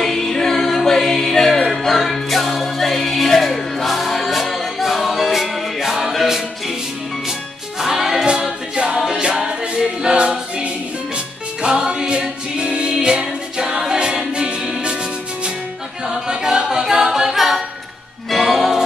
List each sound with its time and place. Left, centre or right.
0.0 s music: centre
3.8 s choir: centre
7.8 s music: centre
8.3 s a capella: right
11.6 s music: right
13.9 s a capella: right
16.1 s a capella: centre
18.3 s music: centre